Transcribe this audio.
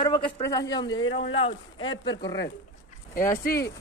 Verbo que expresa a acción de ir a un lado é percorrer. E así.